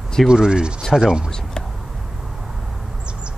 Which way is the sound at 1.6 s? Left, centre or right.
Centre.